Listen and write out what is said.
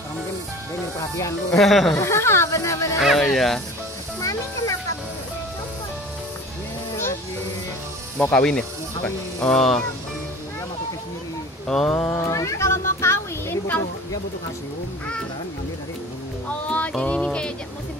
Mungkin dia nyari perhatian lu. Benar-benar. Oh iya. Mami kenapa bulu copot? Ini lagi mau kawin ya? Bukan. Oh. Dia masukin sendiri. Oh. Kalau mau kawin, dia butuh kalsium, ukuran ngambil dari bulu. Oh, jadi ini kayak musim.